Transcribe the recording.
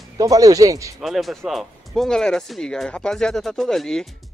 Então valeu, gente. Valeu, pessoal. Bom, galera, se liga, a rapaziada tá toda ali.